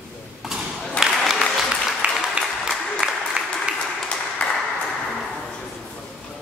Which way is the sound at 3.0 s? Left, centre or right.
Centre.